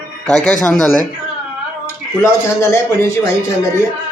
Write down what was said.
काय काय छान झालंय? पुलाव छान झालाय, पनीरची भाजी छान झाली आहे.